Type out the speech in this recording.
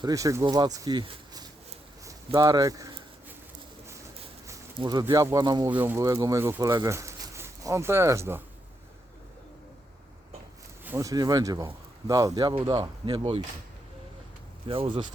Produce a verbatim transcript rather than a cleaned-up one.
Rysiek Głowacki, Darek. Może diabła namówią, byłego mojego kolegę. On też da. On się nie będzie bał. Da, diabeł da, nie boi się. Diabeł ze.